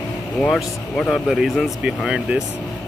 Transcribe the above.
What are the reasons behind this?